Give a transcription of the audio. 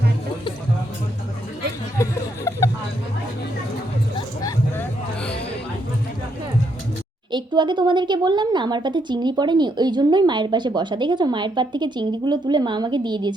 একটু আগে তোমাদেরকে বললাম না আমার পাতে চিংড়ি পড়েনি, ওই জন্যই মায়ের পাশে বসা। দেখেছো, মায়ের পাত থেকে চিংড়িগুলো তুলে মা আমাকে দিয়ে দিয়েছে।